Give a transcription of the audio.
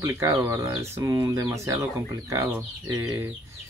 Complicado, ¿verdad? Es demasiado complicado.